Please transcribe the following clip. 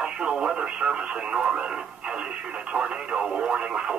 National Weather Service in Norman has issued a tornado warning for.